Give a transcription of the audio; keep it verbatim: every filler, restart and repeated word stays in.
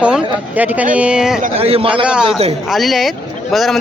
पाहून या ठिकाणी काका आलेले आहेत बाजारामध्ये.